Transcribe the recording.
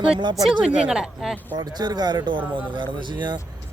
കൊച്ചു കുഞ്ഞുങ്ങളെ. പഠിച്ചൊരു കാലഘട്ടം ഓർമ്മ വന്നു. കാരണം എന്ന് വെച്ച് കഴിഞ്ഞാൽ